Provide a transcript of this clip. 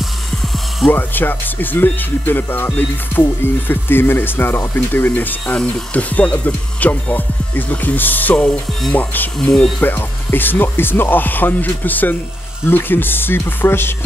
Right, chaps, it's literally been about maybe 14, 15 minutes now that I've been doing this, and the front of the jumper is looking so much more better. It's not 100% looking super fresh.